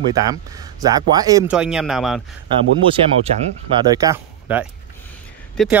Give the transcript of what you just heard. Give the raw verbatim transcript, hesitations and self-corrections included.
mười tám. Giá quá êm cho anh em nào mà à, muốn mua xe màu trắng và đời cao. Đấy. Tiếp theo.